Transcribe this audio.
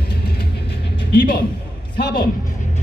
2번, 4번.